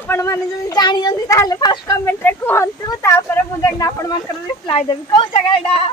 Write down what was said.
ଆପଣମାନେ ଯଦି ଜାଣିଛନ୍ତି, ତାହେଲେ ଫାର୍ଷ୍ଟ କମେଣ୍ଟରେ କୁହନ୍ତୁ, ତାପରେ ମୁଁ ଯାଇକିନା ଆପଣମାନଙ୍କର ରିପ୍ଲାଏ ଦେବି। କୋଉ ଜାଗା ଏଇଟା?